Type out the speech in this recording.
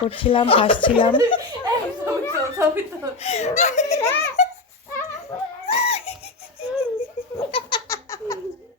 করছিলাম, হাসছিলাম। ছবি তো।